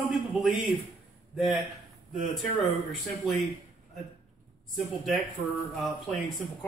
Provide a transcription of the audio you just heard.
Some people believe that the tarot are simply a simple deck for playing simple cards.